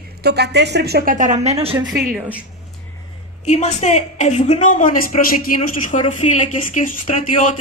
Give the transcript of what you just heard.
Το κατέστρεψε ο καταραμένος εμφύλιος. Είμαστε ευγνώμονες προς εκείνους τους χωροφύλακες και τους στρατιώτες.